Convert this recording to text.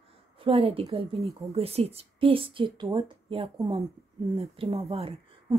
Floarea de gălbinică o găsiți peste tot, e acum în primăvară, în